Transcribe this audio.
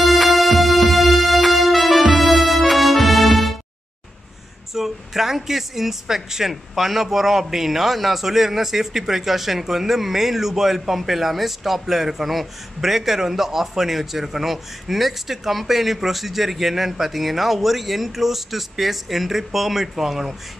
So crankcase inspection பண்ண போகிறோம் அப்படின்னா நான் சொல்லியிருந்தேன் சேஃப்டி ப்ரிகாஷனுக்கு வந்து main lube oil pump எல்லாமே ஸ்டாப்பில் இருக்கணும், பிரேக்கர் வந்து ஆஃப் பண்ணி வச்சுருக்கணும். Next company procedure என்னன்னு பார்த்தீங்கன்னா ஒரு enclosed space entry permit வாங்கணும்.